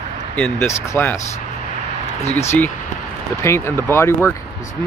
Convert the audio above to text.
in this class. As you can see, the paint and the bodywork is